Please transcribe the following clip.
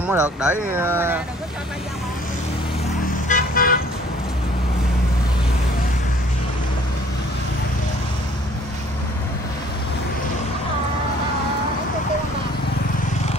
Không có được để.